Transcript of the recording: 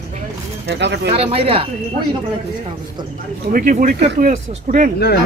তারে মাইরা ওই। তুমি কি পরীক্ষা স্টুডেন্ট?